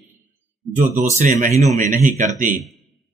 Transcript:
जो दूसरे महीनों में नहीं करते।